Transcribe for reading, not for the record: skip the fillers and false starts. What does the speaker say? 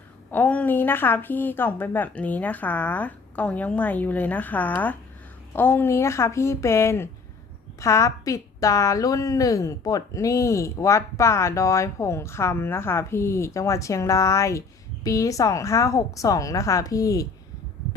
องค์นี้นะคะพี่กล่องเป็นแบบนี้นะคะ กล่องยังใหม่อยู่เลยนะคะ องค์นี้นะคะพี่เป็น พระปิดตารุ่นหนึ่งปลดหนี้วัดป่าดอยผงคำนะคะ พี่จังหวัดเชียงราย ปี 2562 นะคะพี่